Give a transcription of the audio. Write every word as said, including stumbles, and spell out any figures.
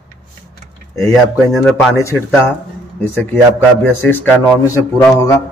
यही आपका इंजन में पानी छींटता है, जिससे कि आपका B S six का नॉर्मी से पूरा होगा।